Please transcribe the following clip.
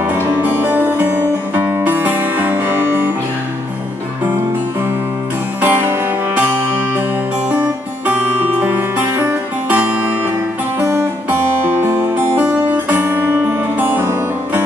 (no speech)